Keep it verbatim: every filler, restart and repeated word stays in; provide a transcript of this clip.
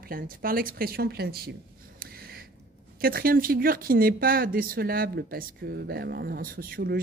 Plainte, par l'expression plaintive. Quatrième figure qui n'est pas décelable parce que ben, en sociologie,